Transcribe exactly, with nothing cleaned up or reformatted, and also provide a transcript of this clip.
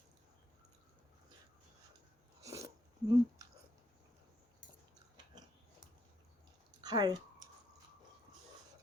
อืม ไข่